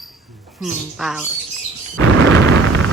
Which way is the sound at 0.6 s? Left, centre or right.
Centre.